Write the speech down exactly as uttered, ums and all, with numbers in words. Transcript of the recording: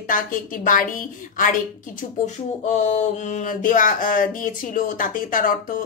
তাকে একটি বাড়ি আর কিছু পশু দেওয়া দিয়েছিল, তাতে তার অর্থ।